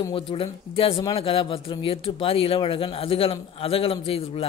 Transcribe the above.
முகத்துடன் வித்தியாசமான கதாபாத்திரம் ஏற்று பாரி இளவழகன் அதகலம் செய்துள்ளார்.